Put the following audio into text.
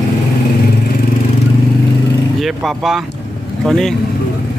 ये पापा टोनी।